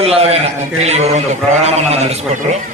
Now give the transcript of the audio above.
11 ಅಂತೇಳಿ ಇವರು ಒಂದು ಪ್ರೋಗ್ರಾಮ್ ಅನ್ನ ನಡೆಸಿಕೊಟ್ರು.